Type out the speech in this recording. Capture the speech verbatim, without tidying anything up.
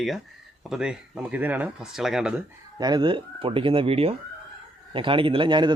ചെയ്യുക. അപ്പോൾ ദേ നമുക്കിതിനാണ് ഫസ്റ്റ് ഇളക്കേണ്ടത്. ഞാനിത് പൊട്ടിക്കുന്ന വീഡിയോ ഞാൻ കാണിക്കുന്നില്ല. ഞാനിത്.